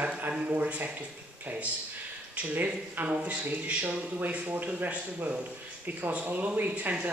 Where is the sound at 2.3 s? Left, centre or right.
Right.